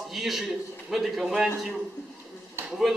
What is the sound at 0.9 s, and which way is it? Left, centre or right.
Speech, centre.